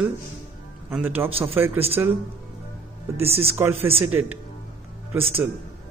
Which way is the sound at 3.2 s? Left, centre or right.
Right.